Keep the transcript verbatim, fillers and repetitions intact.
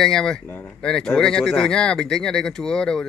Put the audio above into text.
Anh em ơi. Đây, đây. Đây là chúa đây nhá, từ từ nhá, bình tĩnh nhá, đây con chúa đâu.